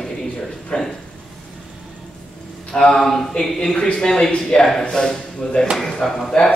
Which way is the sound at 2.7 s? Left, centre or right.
Centre.